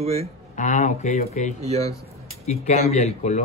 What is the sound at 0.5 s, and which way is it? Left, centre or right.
Speech, left.